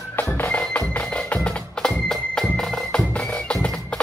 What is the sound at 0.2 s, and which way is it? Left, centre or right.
Music, left.